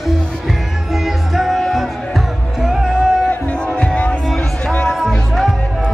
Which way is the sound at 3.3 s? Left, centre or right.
Left.